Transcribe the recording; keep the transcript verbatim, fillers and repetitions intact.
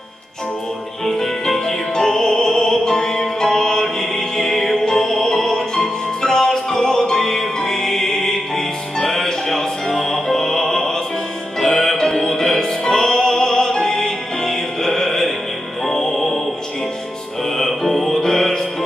Чорні її брови, карі її очі, страшно дивитись весь час на вас. Не будеш спати ні вдень, ні вночі, все будеш.